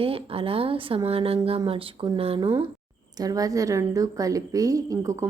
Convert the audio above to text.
అలా సమానంగా మడుచుకున్నాను. తర్వాత రెండు కలిపి ఇంకొక.